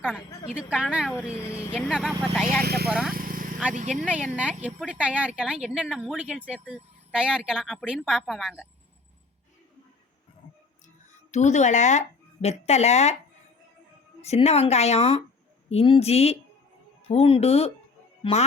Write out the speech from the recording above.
இதுக்கான ஒரு எண்ணெய் தான் இப்போ தயாரிக்க போகிறோம். அது என்ன எண்ணெய், எப்படி தயாரிக்கலாம், என்னென்ன மூலிகைகள் சேர்த்து தயாரிக்கலாம் அப்படின்னு பார்ப்போம் வாங்க. தூதுவளை, வெத்தலை, சின்ன வெங்காயம், இஞ்சி, பூண்டு,